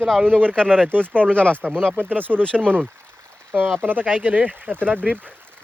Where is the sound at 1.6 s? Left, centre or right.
Right.